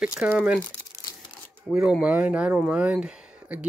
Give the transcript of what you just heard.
It coming. We don't mind. I don't mind.